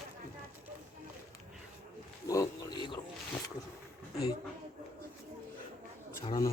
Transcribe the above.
এই ছাড়ানো।